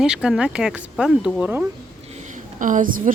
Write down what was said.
Знижка на кекс Пандоро. З